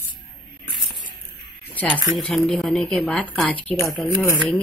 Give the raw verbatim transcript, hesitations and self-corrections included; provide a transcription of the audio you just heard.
चाशनी ठंडी होने के बाद कांच की बोतल में भरेंगे।